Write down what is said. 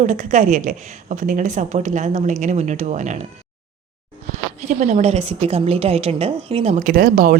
തുടക്കക്കാരിയല്ലേ, അപ്പോൾ നിങ്ങളുടെ സപ്പോർട്ടില്ലാതെ നമ്മളെങ്ങനെ മുന്നോട്ട് പോകാനാണ്? ഇതിപ്പോൾ നമ്മുടെ റെസിപ്പി കംപ്ലീറ്റ് ആയിട്ടുണ്ട്. ഇനി നമുക്കിത് ബൗൾ.